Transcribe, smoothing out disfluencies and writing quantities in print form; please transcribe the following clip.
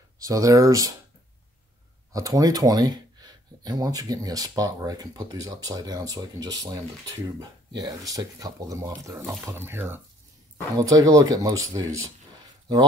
So there's a 2020. And why don't you get me a spot where I can put these upside down so I can just slam the tube. Yeah, just take a couple of them off there and I'll put them here. And we'll take a look at most of these. They're all